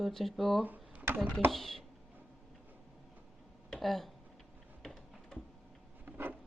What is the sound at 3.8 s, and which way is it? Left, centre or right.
Speech, centre.